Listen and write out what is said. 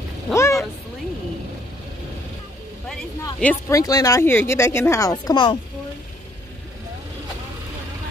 What? But it's not. It's sprinkling out here. Get back in the house. Come on.